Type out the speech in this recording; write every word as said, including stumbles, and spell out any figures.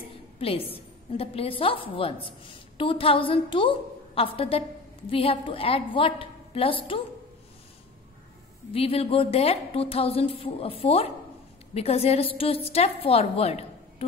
Place, in the place of ones. two thousand two, after that we have to add what? Plus two. We will go there two thousand four, because here is two step forward.